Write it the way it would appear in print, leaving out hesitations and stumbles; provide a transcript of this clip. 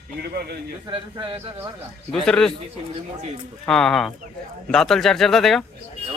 दुसऱ्या दुसऱ्या येतात बरं का. दुसऱ्या शिंगडी मोठी आहे. हां, दाताला चार चार दात आहे का?